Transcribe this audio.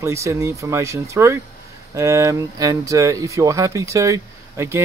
Please send the information through, and if you're happy to, again,